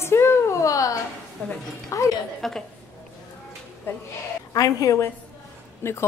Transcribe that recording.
Too. Okay. Okay. Ready? I'm here with Nicole.